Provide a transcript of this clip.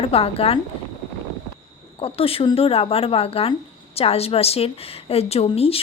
বাগান, কত সুন্দর রাবার বাগান, চাষবাসের জমি।